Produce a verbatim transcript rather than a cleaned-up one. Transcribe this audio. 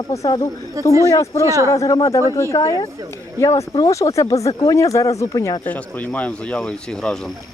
Посаду. Тому я вас прошу, раз громада викликає, я вас прошу оце беззаконня зараз зупиняти. Зараз приймаємо заяви всіх граждан.